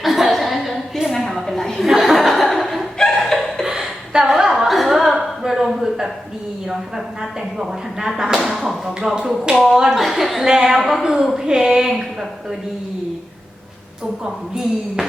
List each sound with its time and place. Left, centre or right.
0.0 s a sound: centre
1.9 s chuckle: centre
3.7 s a sound: centre
6.7 s speech: centre
10.0 s a woman's voice: centre
14.3 s speech: centre